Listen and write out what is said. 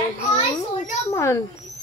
Man.